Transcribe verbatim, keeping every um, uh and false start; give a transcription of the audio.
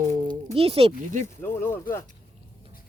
ยี่สิบ ยี่สิบ โลโลเพื่อ